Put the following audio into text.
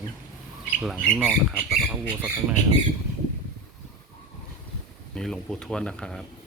หลังข้างนอกนะครับ แล้วก็พระอุโบสถข้างในครับ นี่หลวงปู่ทวดนะครับ